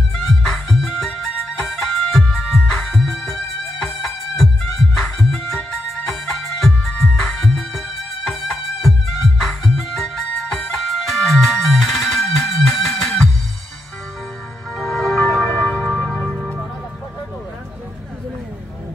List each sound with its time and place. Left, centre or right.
0.5 s music: centre
14.8 s music: centre